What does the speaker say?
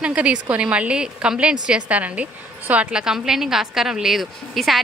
తీసుకొని మళ్ళీ కంప్లైంట్స్ చేస్తారండి. సో అట్లా కంప్లైంటింగ్ ఆస్కారం లేదు. ఈ శారీ.